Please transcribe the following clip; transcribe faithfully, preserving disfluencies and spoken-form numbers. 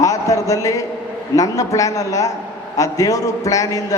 ಆ ಥರದಲ್ಲಿ ನನ್ನ ಪ್ಲ್ಯಾನ್ ಅಲ್ಲ, ಆ ದೇವರು ಪ್ಲ್ಯಾನಿಂದ.